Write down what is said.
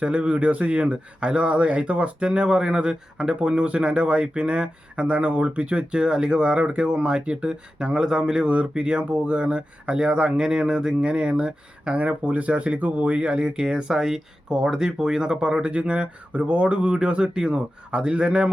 ചില വീഡിയോസ് ചെയ്യുന്നുണ്ട്. അതിൽ അതിലത്തെ ഫസ്റ്റ് തന്നെ പറയണത് എന്റെ പൊന്നൂസിനെ, എന്റെ വൈഫിനെ എന്താണ് ഒളിപ്പിച്ച് വെച്ച് അല്ലെങ്കിൽ വേറെ എവിടേക്ക് മാറ്റിയിട്ട് ഞങ്ങൾ തമ്മിൽ വേർപിരിയാൻ പോവുകയാണ്, അല്ലെങ്കിൽ അത് അങ്ങനെയാണ് ഇത് ഇങ്ങനെയാണ്, അങ്ങനെ പോലീസ് സ്റ്റേഷനിലേക്ക് പോയി, അല്ലെങ്കിൽ കേസായി കോടതിയിൽ പോയി എന്നൊക്കെ പറഞ്ഞിട്ട് ഇങ്ങനെ ഒരുപാട് വീഡിയോസ് കിട്ടിയിരുന്നു. അതിൽ തന്നെ.